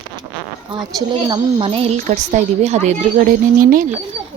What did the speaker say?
ಆ್ಯಕ್ಚುಲಾಗಿ ನಮ್ಮ ಮನೆ ಎಲ್ಲಿ ಕಟ್ಸ್ತಾ ಇದ್ದೀವಿ, ಅದು ಎದುರುಗಡೆನೇ.